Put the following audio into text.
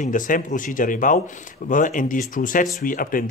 The same procedure above. In these two sets we obtain.